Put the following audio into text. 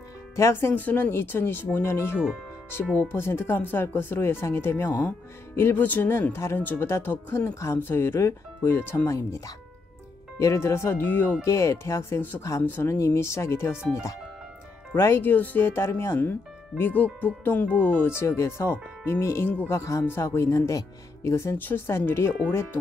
대학생 수는 2025년 이후 15% 감소할 것으로 예상이 되며 일부 주는 다른 주보다 더 큰 감소율을 보일 전망입니다. 예를 들어서 뉴욕의 대학생 수 감소는 이미 시작이 되었습니다. 그라이 교수에 따르면 미국 북동부 지역에서 이미 인구가 감소하고 있는데 이것은 출산율이 오랫동안